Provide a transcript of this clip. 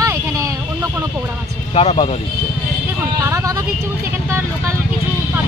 এখানে অন্য কোনো প্রোগ্রাম আছে। কারা বাধা দিচ্ছে? দেখুন, কারা বাধা দিচ্ছে বলতে এখানকার লোকাল কিছু।